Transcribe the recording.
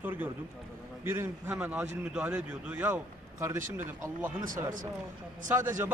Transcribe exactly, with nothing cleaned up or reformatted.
Gördüm. Birinin hemen acil müdahale ediyordu. Ya kardeşim dedim, Allah'ını seversen. Sadece